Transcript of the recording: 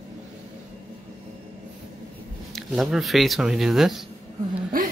I love her face when we do this.